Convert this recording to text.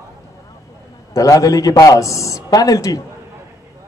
दलादली के पास पेनल्टी।